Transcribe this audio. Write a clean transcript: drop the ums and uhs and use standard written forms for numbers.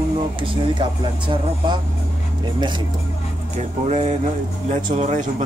Uno que se dedica a planchar ropa en México, que el pobre le ha hecho dos rayas a un